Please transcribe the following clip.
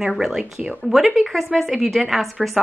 They're really cute. Would it be Christmas if you didn't ask for socks?